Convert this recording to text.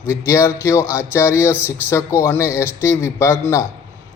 વિદ્યાર્થીઓ, આચાર્ય, શિક્ષકો અને એસટી વિભાગના.